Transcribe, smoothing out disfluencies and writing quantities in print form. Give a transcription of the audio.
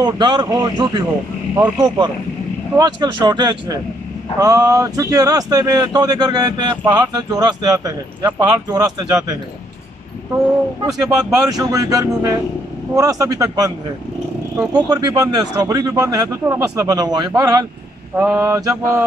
Dark हो, जो भी हो, और कोपर तो आजकल शॉर्टेज है। चूँकि रास्ते में तौदे कर गए थे, पहाड़ से जो रास्ते आते हैं या पहाड़ जो रास्ते जाते हैं, तो उसके बाद बारिश हो गई गर्मियों में, तो रास्ता अभी तक बंद है, तो कोपर भी बंद है, स्ट्रॉबेरी भी बंद है, तो थोड़ा मसला बना हुआ है। बहरहाल जब।